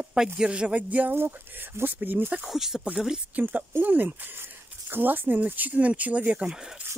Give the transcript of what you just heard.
Поддерживать диалог. Господи, мне так хочется поговорить с кем-то умным, классным, начитанным человеком.